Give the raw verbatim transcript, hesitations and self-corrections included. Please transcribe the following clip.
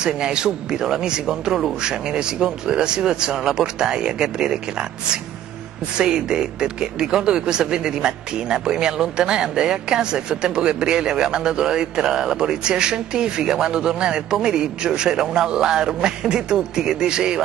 Consegnai subito, la misi contro luce, mi resi conto della situazione, la portai a Gabriele Chelazzi. In sede, perché ricordo che questo avvenne di mattina, poi mi allontanai, andai a casa, nel frattempo Gabriele aveva mandato la lettera alla polizia scientifica, quando tornai nel pomeriggio c'era un allarme di tutti che diceva